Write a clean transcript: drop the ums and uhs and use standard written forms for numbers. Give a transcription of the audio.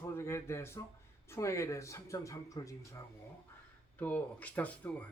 소득에 대해서 총액에 대해서 3.3% 징수하고 또 기타 소득은.